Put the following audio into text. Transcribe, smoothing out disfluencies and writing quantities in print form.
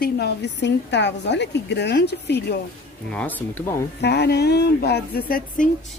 Centavos. Olha que grande, filho. Nossa, muito bom. Caramba, 17 centímetros.